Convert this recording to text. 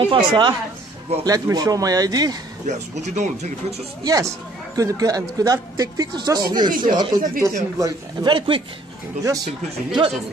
Vamos passar. Let me show my ID. Yes. What you doing? Taking pictures? Yes. Could I take pictures? Just Oh, yeah, sure. I thought you like very quick. Just take pictures of me.